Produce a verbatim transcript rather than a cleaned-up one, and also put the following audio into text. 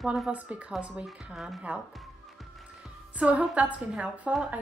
One of us, because we can help. So I hope that's been helpful. I